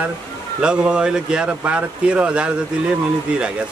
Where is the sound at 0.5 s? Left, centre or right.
Centre.